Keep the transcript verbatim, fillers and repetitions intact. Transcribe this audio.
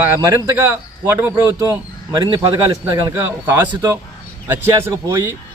మరింతగా కూటమి ప్రభుత్వం మరిన్ని పథకాలు ఇస్తున్నారు కనుక ఒక ఆశతో అత్యాశకు పోయి.